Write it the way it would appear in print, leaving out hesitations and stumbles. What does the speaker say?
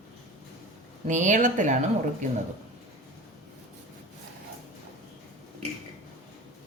നീളത്തിലാണ് മുറിക്കുന്നത്.